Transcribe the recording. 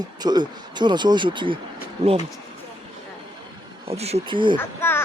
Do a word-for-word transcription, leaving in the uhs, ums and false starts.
저, 예, 채원아, 저 아저씨 어떻게? 일로 와봐. 아저씨 어떻게? 아까.